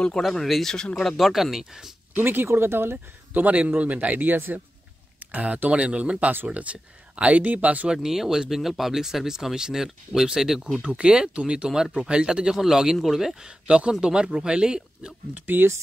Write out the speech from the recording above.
করার মানে রেজিস্ট্রেশন করার দরকার নেই। তুমি কি করবে তাহলে? তোমার এনরোলমেন্ট আইডি আছে, তোমার এনরোলমেন্ট পাসওয়ার্ড আছে। আইডি পাসওয়ার্ড নিয়ে West Bengal public service কমিশনের ওয়েবসাইটে ঢুকে তুমি তোমার প্রোফাইলটাতে যখন লগ ইন করবে, তখন তোমার প্রোফাইলেই পিএসসি।